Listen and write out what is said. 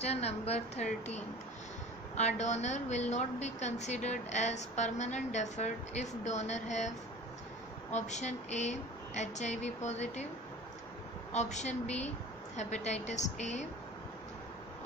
Question number 13. A donor will not be considered as permanent deferred if donor have option A, HIV positive, option B, hepatitis A,